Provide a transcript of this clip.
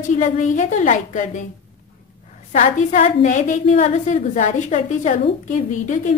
अच्छी लग रही है तो लाइक कर दें। साथ ही साथ नए देखने वालों से गुजारिश करती चलूं कि वीडियो के